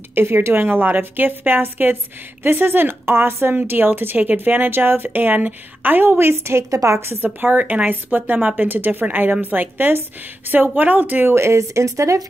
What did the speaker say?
If you're doing a lot of gift baskets, this is an awesome deal to take advantage of. And I always take the boxes apart and I split them up into different items like this. So what I'll do is instead of